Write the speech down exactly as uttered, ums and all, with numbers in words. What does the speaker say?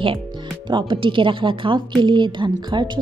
है। प्रॉपर्टी के रखरखाव के लिए धन खर्च हो।